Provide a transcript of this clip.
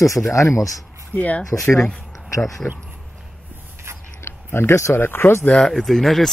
This is for the animals. Yeah. For feeding. Trough. Yep. And guess what? Across there is the United